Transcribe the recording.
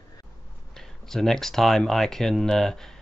So next time I can